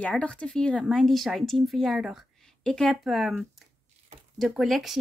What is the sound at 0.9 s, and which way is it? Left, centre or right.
Speech, centre.